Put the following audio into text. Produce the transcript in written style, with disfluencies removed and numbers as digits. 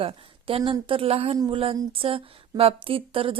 त्यानंतर लहान मुलांच्या बाबतीत तर.